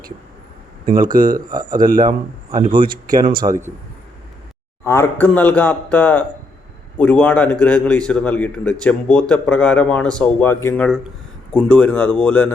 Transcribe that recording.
നിങ്ങൾക്ക് അതെല്ലാം അനുഭവിക്കാനും സാധിക്കും. ആർക്കും നൽകാത്ത ഒരുപാട് അനുഗ്രഹങ്ങൾ ഈശ്വരൻ നൽകിയിട്ടുണ്ട്. ചെമ്പോത്ത് എപ്രകാരമാണ് സൗഭാഗ്യങ്ങൾ കൊണ്ടുവരുന്നത്, അതുപോലെ തന്നെ.